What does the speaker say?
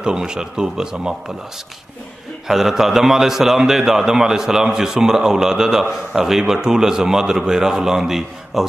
او مشرتوب به زما په لاس کې. حضرت آدم علیه السلام دی، د آدم علیه السلام چې څومره اولاده ده هغې به ټوله زما در بیرغ لاندې او.